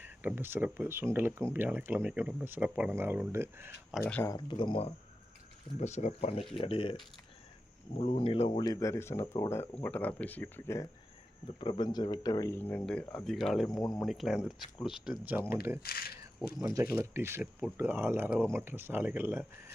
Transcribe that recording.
ரொம்ப சிறப்பு. சுண்டலுக்கும் வியாழக்கிழமைக்கும் ரொம்ப சிறப்பான நாள் உண்டு. அழகாக அற்புதமாக ரொம்ப சிறப்பாக அன்றைக்கி அடியே முழு நில ஒளி தரிசனத்தோடு உங்கள்கிட்ட நான் பேசிக்கிட்டு இருக்கேன். இந்த பிரபஞ்ச வெட்ட வெளியில் நின்று அதிகாலை 3 மணிக்கெலாம் எழுந்திரிச்சு குளிச்சுட்டு ஜம்முண்டு ஒரு மஞ்சள் colour T shirt போட்டு ஆள் அரவமற்ற சாலைகளில்.